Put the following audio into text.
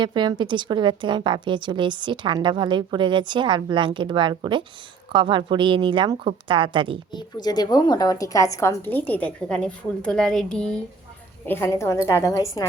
প্রেম প্রীতিশ পরিবার থেকে আমি পাপিয়া চলে এসেছি। ঠান্ডা ভালোই পড়ে গেছে, আর ব্ল্যাঙ্কেট বার করে কভার পরিয়ে নিলাম খুব তাড়াতাড়ি। এই পুজো দেবো, মোটামুটি কাজ কমপ্লিট। এই দেখো এখানে ফুল তোলা রেডি, এখানে তোমাদের দাদাভাই স্নান।